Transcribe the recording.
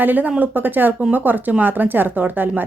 അതിൽ നമ്മൾ ഉപ്പൊക്കെ ചേർക്കുമ്പോൾ കുറച്ച് മാത്രം ചേർത്ത് കൊടുത്താൽ മതി.